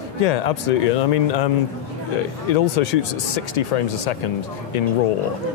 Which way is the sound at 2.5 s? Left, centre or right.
Left.